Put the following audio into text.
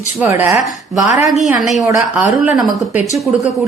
வேர்டை வாராகி அன்னையோட அருளை நமக்கு பெற்று கொடுக்கக்கூடிய.